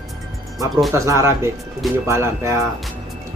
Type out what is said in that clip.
Mga prutas na Arabic, hindi nyo pa alam. Kaya